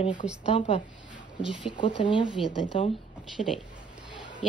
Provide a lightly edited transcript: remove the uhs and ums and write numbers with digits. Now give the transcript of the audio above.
Com estampa dificulta a minha vida, então tirei. E